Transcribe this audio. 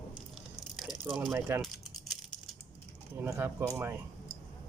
แกะกรองกันใหม่กัน นี่นะครับกรองใหม่